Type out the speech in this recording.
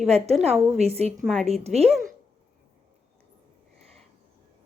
ಇವತ್ತು ನಾವು ವಿಸಿಟ್ ಮಾಡಿದ್ವಿ.